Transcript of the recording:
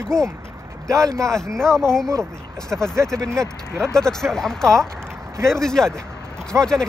يقوم بدال ما أثناء ما هو مرضي استفزيته بالنقد ردة فعل حمقاء، تلقاه يرضي زيادة. تتفاجئ انك.